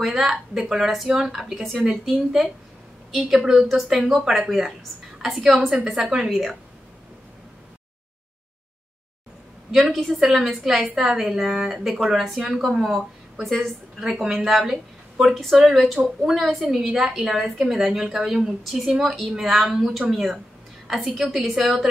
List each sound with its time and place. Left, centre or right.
0.0 s a woman's voice: centre
3.6 s a woman's voice: centre
9.7 s a woman's voice: centre
12.8 s speech: centre
14.2 s a woman's voice: centre